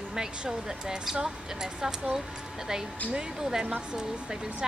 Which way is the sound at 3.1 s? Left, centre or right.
Centre.